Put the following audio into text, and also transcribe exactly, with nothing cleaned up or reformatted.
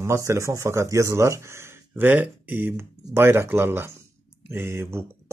Mat telefon fakat yazılar ve e, bayraklarla e, bu.